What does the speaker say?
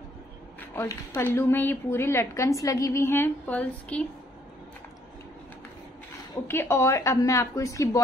और पल्लू में ये पूरे लटकन्स लगी हुई हैं पर्ल्स की। ओके, और अब मैं आपको इसकी।